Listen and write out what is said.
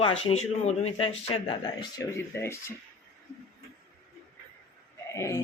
আসেনি, শুধু মধুমিতা এসছে আর দাদা এসছে, অজিতদা এসছে।